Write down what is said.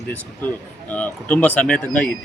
తీసుకుంటూ కుటుంబ సమేతంగా ఈ